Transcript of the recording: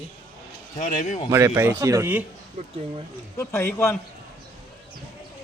แถวใดไม่หมอง ไม่ได้ไปขี่รถ รถเก่งไหม รถไผก่อน